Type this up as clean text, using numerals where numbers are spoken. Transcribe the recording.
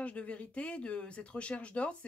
De vérité, de cette recherche d'ordre.